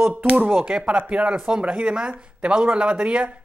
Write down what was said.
Turbo, que es para aspirar alfombras y demás, te va a durar la batería.